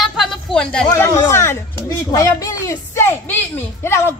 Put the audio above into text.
On my phone, daddy. Oh, man. And you believe say beat me. You go.